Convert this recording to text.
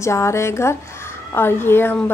जा रहे हैं घर। और ये हम।